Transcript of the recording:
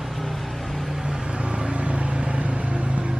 (no speech)